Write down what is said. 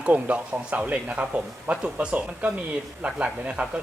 โก่งเดาะของเสาเหล็กนะครับผมวัตถุประสงค์มันก็มีหลักๆเลยนะครับก็